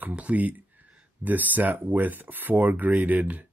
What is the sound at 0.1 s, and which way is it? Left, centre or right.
Speech, right.